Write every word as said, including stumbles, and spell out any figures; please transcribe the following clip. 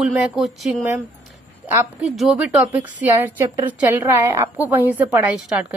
में, कोचिंग में आपकी जो भी टॉपिक्स या चैप्टर चल रहा है आपको वहीं से पढ़ाई स्टार्ट करनी।